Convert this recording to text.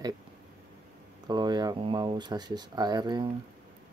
Kalau yang mau sasis AR nya.